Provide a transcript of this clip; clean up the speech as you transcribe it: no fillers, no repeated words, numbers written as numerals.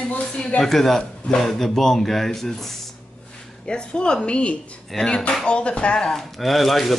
We'll see you guys. Look at that, the bone, guys. It's full of meat, and you took all the fat out. I like the